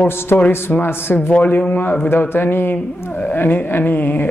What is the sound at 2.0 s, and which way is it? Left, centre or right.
Speech, left.